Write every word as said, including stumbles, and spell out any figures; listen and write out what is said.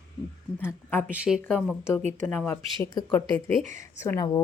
ಅಭಿಷೇಕ ಮುಗ್ದೋಗಿತ್ತು, ನಾವು ಅಭಿಷೇಕಕ್ಕೆ ಕೊಟ್ಟಿದ್ವಿ. ಸೊ ನಾವು.